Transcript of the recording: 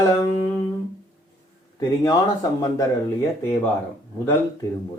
திருஞான சம்பந்தர் அருளிய தேவாரம் முதல் திருமுறை.